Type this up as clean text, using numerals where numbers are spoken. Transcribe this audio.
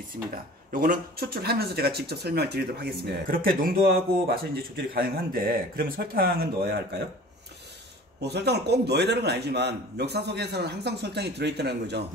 있습니다. 요거는 추출하면서 제가 직접 설명을 드리도록 하겠습니다. 네. 그렇게 농도하고 맛을 이제 조절이 가능한데 그러면 설탕은 넣어야 할까요? 뭐 설탕을 꼭 넣어야 되는 건 아니지만 역사 속에서는 항상 설탕이 들어있다는 거죠.